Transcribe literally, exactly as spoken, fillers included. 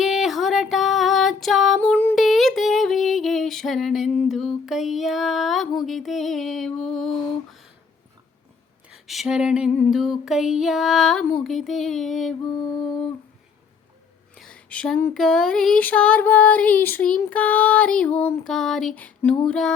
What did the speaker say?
ಹೊರಟ ಚಾಮುಂಡಿ ದೇವಿಗೆ ಶರಣೆಂದು ಕೈಯ ಮುಗಿದೇವು, ಶರಣೆಂದು ಕೈಯ ಮುಗಿದೇವು. ಶಂಕರಿ ಶಾರ್ವರಿ ಶ್ರೀಂಕಾರಿ ಓಂಕಾರಿ ನೂರ.